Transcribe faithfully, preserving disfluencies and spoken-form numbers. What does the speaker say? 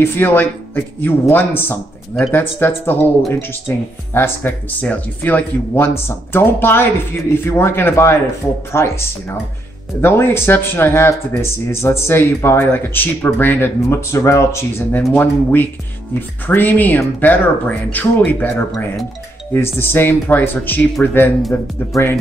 You feel like, like you won something. That, that's, that's the whole interesting aspect of sales. You feel like you won something. Don't buy it if you, if you weren't gonna buy it at full price, you know. The only exception I have to this is, let's say you buy like a cheaper branded mozzarella cheese, and then one week the premium better brand, truly better brand, is the same price or cheaper than the, the brand.